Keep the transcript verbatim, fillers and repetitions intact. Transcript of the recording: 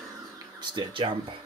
Just did a jump.